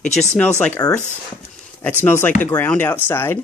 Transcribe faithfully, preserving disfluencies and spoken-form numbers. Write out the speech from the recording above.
It just smells like earth. It smells like the ground outside.